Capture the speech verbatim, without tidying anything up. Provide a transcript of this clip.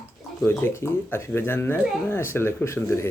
কই দেখি আফিফা জান্নাত, মাশাআল্লাহ খুব সুন্দর।